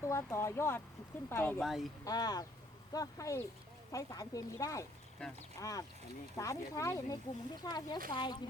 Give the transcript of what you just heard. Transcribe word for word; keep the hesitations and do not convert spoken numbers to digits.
ตัวต่อยอดขึ้นไป ต่อใบ อ่าก็ให้ใช้สารเคมีได้ ครับ อ่า สารที่ใช้ในกลุ่มที่ฆ่าเชื้อไฟ.